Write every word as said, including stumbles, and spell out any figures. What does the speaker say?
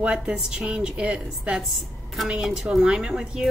What this change is that's coming into alignment with you.